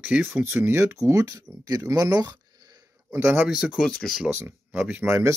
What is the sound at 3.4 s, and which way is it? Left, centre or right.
Speech, centre.